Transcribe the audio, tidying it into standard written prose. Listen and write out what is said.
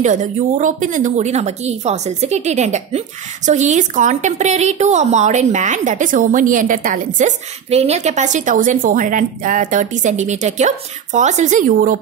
വന്നു. യൂറോപ്പിൽ നിന്നും കൂടി നമുക്ക് ഈ ഫോസിൽസ് കിട്ടിയിട്ടുണ്ട്. So he is contemporary to a modern man, that is Homo neanderthalensis. Cranial capacity 1430 centimetre cube. Fossils യൂറോപ്പിൽ.